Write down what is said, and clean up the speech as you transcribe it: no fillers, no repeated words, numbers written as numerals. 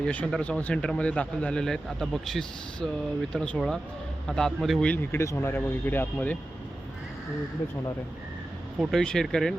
यशवंतराव चव्हाण सेंटरमध्ये दाखल झालेले आहेत. आता बक्षीस वितरण सोहळा आता आतमध्ये होईल. इकडेच होणार आहे बघ, इकडे आतमध्ये इकडेच होणार आहे. फोटोही शेअर करेन.